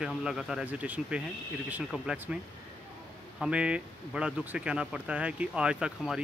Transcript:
हम लगातार एजिटेशन पे हैं इरिगेशन कॉम्प्लेक्स में। हमें बड़ा दुख से कहना पड़ता है कि आज तक हमारी।